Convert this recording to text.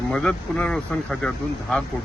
मदत पुनर्वसन खात्यातून 10 कोटी.